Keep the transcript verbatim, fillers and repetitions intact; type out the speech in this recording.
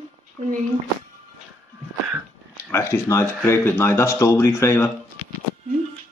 Actually, it's nice. Grape is nice. That's strawberry flavor. Hmm?